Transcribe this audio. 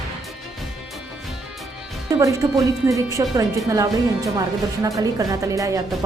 वरिष्ठ पोलीस निरीक्षक रणजित नलावडे यांच्या मार्गदर्शनाखाली करण्यात आलेल्या या तपास.